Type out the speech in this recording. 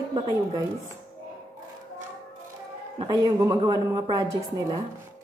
Ba kayo, guys? Na kayo yung gumagawa ng mga projects nila?